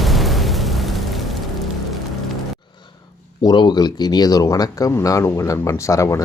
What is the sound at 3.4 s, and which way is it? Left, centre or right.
Speech, left.